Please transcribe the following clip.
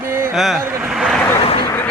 ரெண்டாவது கட்டுக்கு.